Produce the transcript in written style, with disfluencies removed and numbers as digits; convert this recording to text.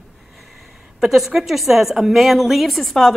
But the scripture says a man leaves his father